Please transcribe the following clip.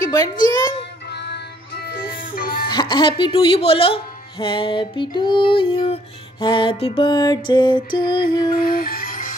Birthday है। Happy to you बोलो। Happy to you, happy birthday to you.